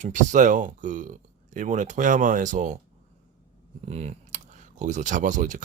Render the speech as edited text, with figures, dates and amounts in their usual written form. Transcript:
좀 비싸요. 그 일본의 토야마에서 거기서 잡아서 이제.